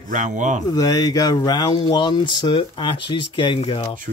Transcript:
Round one. There you go, round one to Ash's Gengar.